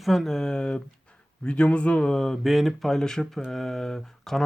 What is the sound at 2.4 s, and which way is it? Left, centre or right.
Speech, centre.